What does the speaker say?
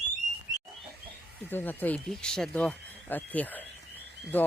Іду на той бік ще до тих, до